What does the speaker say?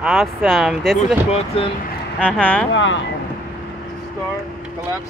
Awesome. This Push is button. Uh-huh. Wow. Start, collapse.